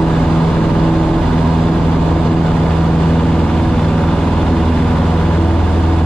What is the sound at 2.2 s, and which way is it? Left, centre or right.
Vehicle, centre.